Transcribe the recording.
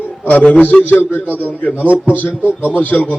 Residential ಬೇಕಾದವನಿಗೆ 40%, commercial.